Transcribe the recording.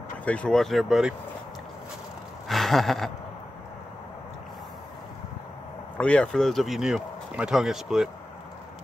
Thanks for watching, everybody. Oh yeah, for those of you new, my tongue is split.